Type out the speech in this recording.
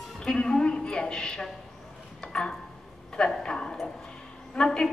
Che lui riesce a trattare. Ma per